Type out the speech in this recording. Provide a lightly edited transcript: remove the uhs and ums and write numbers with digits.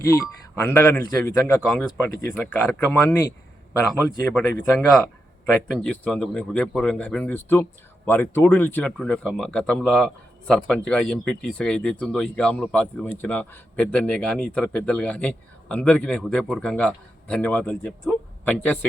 అండగా నిలిచే విధంగా కాంగ్రెస్ పార్టీ చేసిన కార్యక్రమాన్ని మరి అమలు చేయబడే విధంగా ప్రయత్నం చేస్తున్నందుకు నేను హృదయపూర్వకంగా అభినందిస్తూ, వారి తోడు నిలిచినటువంటి ఒక గతంలో సర్పంచ్గా, ఎంపీటీసీగా ఏదైతుందో ఈ గ్రామంలో ప్రాతినిధ్యం వహించిన పెద్దన్నే కానీ ఇతర పెద్దలు కానీ అందరికీ నేను హృదయపూర్వకంగా ధన్యవాదాలు చెప్తూ పంచాయత్.